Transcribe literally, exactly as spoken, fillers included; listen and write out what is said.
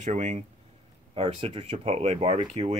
Wing, our citrus chipotle barbecue wing.